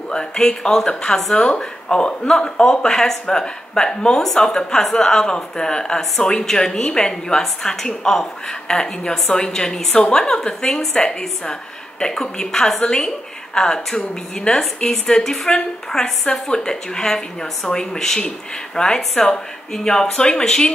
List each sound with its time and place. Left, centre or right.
0.1 s a woman's voice: centre
1.3 s a woman's voice: centre
19.1 s a woman's voice: centre